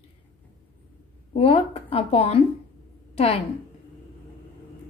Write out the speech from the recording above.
Work upon time.